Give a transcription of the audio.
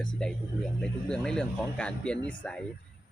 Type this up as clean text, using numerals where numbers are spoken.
สิได้ทุกเรื่อง ได้ทุกเรื่องในเรื่องของการเปลี่ยนนิสัย